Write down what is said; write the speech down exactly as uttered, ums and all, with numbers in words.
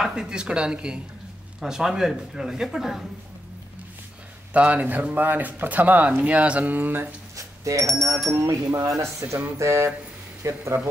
హారతి తీసుకోవడానికి స్వామివారి పెట్టడానికి పెట్టండి. తాని ధర్మాని ప్రథమాన్యాసన్ తేహనాకం మహిమానస్య చంతే యత్ర.